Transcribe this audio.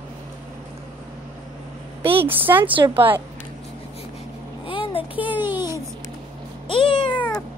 Big sensor butt. And the kitty's ear.